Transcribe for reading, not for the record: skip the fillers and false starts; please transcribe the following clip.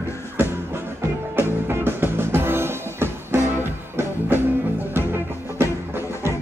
(no speech)